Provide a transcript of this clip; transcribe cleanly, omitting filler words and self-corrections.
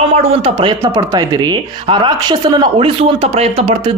ಮಾಡುವಂತ ಪ್ರಯತ್ನ ಪಡ್ತಾ ಇದ್ದೀರಿ, ಆ ರಾಕ್ಷಸನನ್ನ ಉಳಿಸುವಂತ ಪ್ರಯತ್ನ ಪಡ್ತಾ.